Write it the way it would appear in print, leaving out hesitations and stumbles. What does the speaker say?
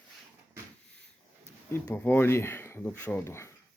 I powoli do przodu.